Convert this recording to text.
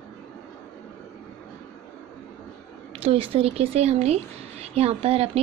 तो इस तरीके से हमने यहाँ पर अपनी